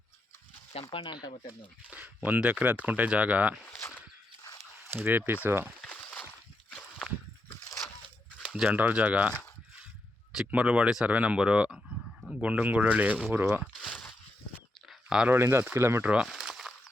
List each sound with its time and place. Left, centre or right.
0.9 s speech: left
1.9 s speech: centre
4.9 s speech: right
5.8 s a sound: centre
8.4 s speech: centre
10.4 s speech: centre
13.5 s a sound: centre
15.3 s speech: right
16.2 s a sound: centre